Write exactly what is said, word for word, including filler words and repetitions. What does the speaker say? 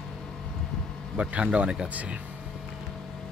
But ঠান্ডা অনেক আছে।